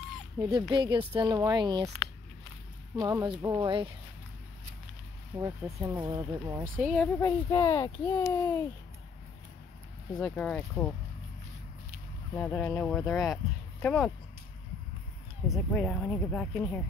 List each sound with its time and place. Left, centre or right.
0.4 s speech: centre
3.0 s speech: centre
5.4 s speech: centre
6.8 s a child's voice: centre
10.1 s speech: centre
12.4 s speech: centre
15.5 s speech: centre